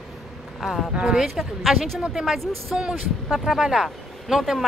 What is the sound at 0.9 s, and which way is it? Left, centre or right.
Speech, centre.